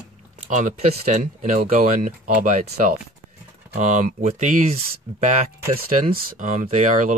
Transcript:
on the piston and it'll go in all by itself. With these back pistons, they are a little